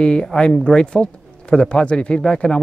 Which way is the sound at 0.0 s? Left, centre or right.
Centre.